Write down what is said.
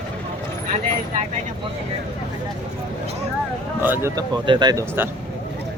હજુ તો ખોદે થાય દોસ્તાર.